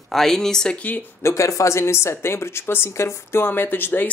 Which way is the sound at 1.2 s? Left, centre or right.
Left.